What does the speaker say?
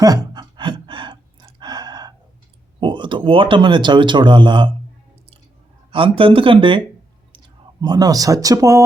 ఓటమిని చవి చూడాలా? అంతెందుకండి, మనం చచ్చిపోవాలి.